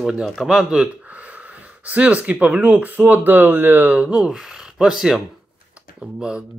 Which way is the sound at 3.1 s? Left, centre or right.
Right.